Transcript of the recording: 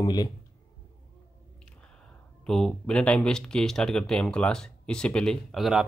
मिले। तो बिना टाइम वेस्ट किए स्टार्ट करते हैं हम क्लास। इससे पहले अगर आप